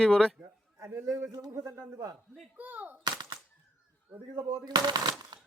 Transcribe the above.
কি বলে? আমি লেগে গেছিলাম উঠে টান দিবা। ওদিকে যাবো, ওদিকে যাবো।